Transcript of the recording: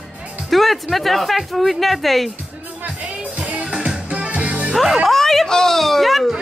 Doe het met het effect van hoe je het net deed. Er nog maar eentje in. Oh, je hebt...